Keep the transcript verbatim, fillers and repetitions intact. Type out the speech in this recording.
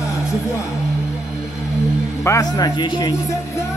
Bas na dziesięć.